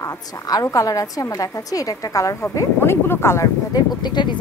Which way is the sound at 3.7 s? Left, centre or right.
Left.